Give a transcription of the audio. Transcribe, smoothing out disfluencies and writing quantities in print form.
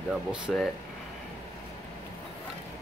Double set.